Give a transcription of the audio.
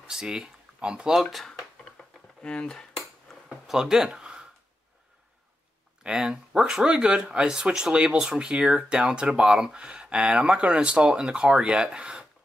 See, unplugged and plugged in. And works really good. I switched the labels from here down to the bottom, and I'm not going to install it in the car yet.